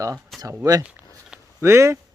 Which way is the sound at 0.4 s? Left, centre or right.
Right.